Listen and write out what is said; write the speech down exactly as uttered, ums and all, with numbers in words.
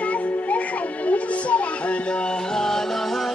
بخلود الشرح.